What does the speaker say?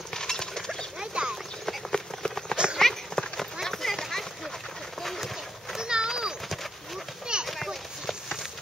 砂を持ってこっち。